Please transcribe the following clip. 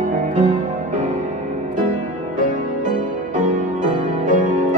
(no speech)